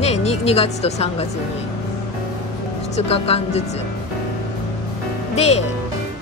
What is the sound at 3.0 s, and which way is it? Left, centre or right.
Speech, centre.